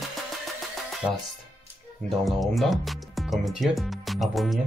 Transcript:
Lasst einen Daumen nach oben da, kommentiert, abonniert.